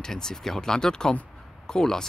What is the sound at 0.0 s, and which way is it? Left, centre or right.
Speech, centre.